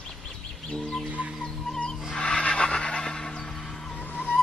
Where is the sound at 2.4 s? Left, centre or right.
Left.